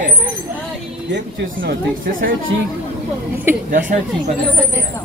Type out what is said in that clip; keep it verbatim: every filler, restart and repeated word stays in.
Que tio Tsunoda? Tem que ser certinho. Dá certinho pra dentro.